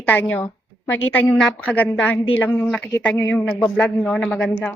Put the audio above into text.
Makita nyo napakaganda, hindi lang yung nakikita nyo yung nagba-vlog, no, na maganda.